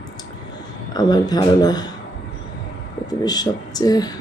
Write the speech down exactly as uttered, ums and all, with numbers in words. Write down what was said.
আমার ধারণা পৃথিবীর সবচেয়ে।